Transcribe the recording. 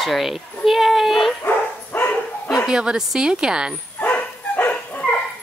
Yay! You'll be able to see again.